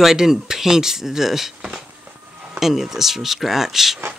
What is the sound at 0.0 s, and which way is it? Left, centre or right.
Speech, centre.